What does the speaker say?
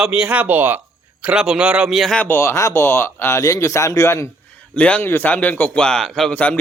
เรามี 5 บ่อครับผมเนาะเรามี 5 บ่อ 5 บ่อเลี้ยงอยู่ 3 เดือน เลี้ยงอยู่ 3 เดือนกว่าๆครับผม3